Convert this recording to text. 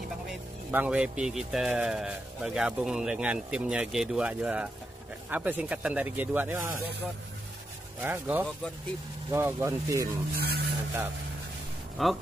Bang Wepi. Bang Wepi kita bergabung dengan timnya G2 juga. Apa singkatan dari G2 nih, Bang? Gogon. Wah, Go? Gogon Team. Gogon Team. Mantap.